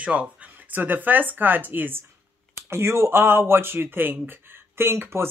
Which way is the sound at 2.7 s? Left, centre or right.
Right.